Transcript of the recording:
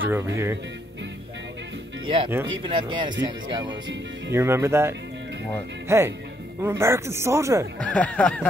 Over here. Yeah, deep in Afghanistan, this guy was. You remember that? What? Hey, I'm an American soldier!